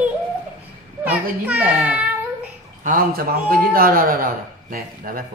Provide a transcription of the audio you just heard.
Không có dính nè. Không, xà bông không có dính đâu, rồi rồi rồi. Nè, để bác.